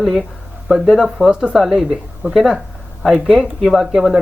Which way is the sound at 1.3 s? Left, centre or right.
Centre.